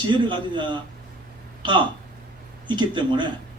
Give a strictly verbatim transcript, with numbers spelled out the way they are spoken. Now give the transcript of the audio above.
지혜를 가지냐가 있기 때문에.